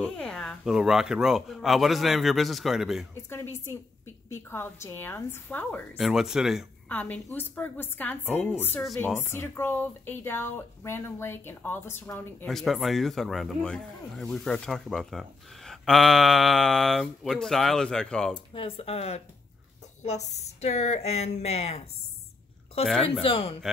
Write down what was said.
Yeah. Little rock and roll. What is the name of your business going to be? It's going to be called Jan's Flowers. In what city? In Oostburg, Wisconsin, oh, serving Cedar Grove, Adel, Random Lake, and all the surrounding areas. I spent my youth on Random Lake. We forgot to talk about that. What style is that called? That's cluster and mass. Cluster and zone.